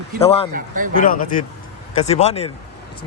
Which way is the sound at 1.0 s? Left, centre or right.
Left.